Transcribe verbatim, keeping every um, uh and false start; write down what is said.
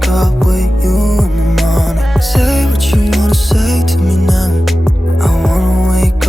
Up with you in the morning. Say what you wanna say to me now. I wanna wake.